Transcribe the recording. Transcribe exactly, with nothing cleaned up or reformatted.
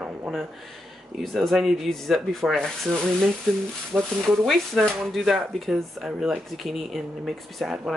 I don't wanna use those. I need to use these up before I accidentally make them, let them go to waste, and I don't wanna do that because I really like zucchini and it makes me sad when